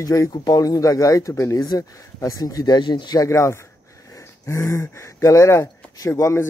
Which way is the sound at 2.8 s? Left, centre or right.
Left.